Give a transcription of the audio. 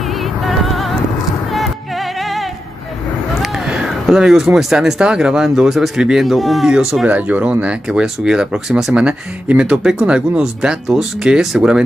Hola amigos, ¿cómo están? Estaba escribiendo un video sobre La Llorona que voy a subir la próxima semana y me topé con algunos datos que seguramente